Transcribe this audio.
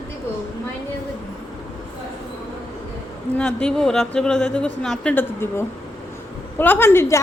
না দিব, রাত্রেবেলা যাইতে করছি না, আপনারটা তো দিব। পোলাপান।